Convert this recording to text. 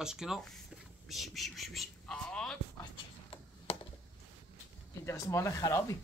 اشکنو. بشی، بشی، بشی، بشی. آی، این دستمال خرابی.